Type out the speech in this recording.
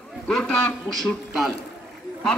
গোটা মুসুর ডাল।